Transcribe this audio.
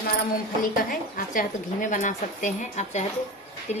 हमारा मूंगफली का है, आप चाहे तो घी में बना सकते हैं, आप चाहे तो तिल।